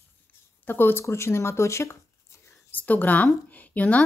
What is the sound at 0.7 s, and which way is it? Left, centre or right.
Speech, left.